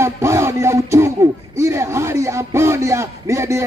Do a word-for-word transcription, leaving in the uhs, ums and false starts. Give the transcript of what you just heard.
Ambayo ni ya uchungu, ile hali ambayo ni ya, ni ya, ni ya.